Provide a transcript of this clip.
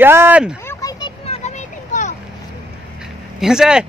Yan! Ayun kay tape na gamitin ko. Kinse!